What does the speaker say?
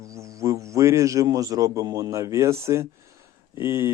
Виріжемо, зробимо навіси. І